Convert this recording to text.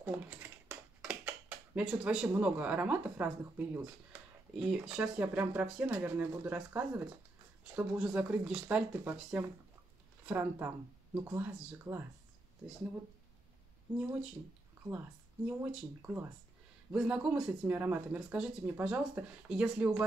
У меня что-то вообще много ароматов разных появилось. И сейчас я прям про все, наверное, буду рассказывать, чтобы уже закрыть гештальты по всем фронтам. Ну, класс же, класс. То есть, ну вот, не очень класс, не очень класс. Вы знакомы с этими ароматами? Расскажите мне, пожалуйста. И если у вас